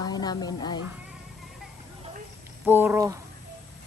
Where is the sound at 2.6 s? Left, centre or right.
Centre.